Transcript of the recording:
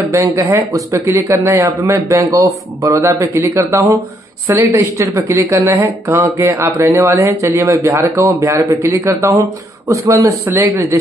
Bank है उस पर क्लिक करना है। यहाँ पे मैं बैंक ऑफ बड़ौदा पे क्लिक करता हूँ। सेलेक्ट स्टेट पे क्लिक करना है, कहाँ के आप रहने वाले हैं। चलिए मैं बिहार का हूँ, बिहार पे क्लिक करता हूँ। उसके बाद में सेलेक्ट।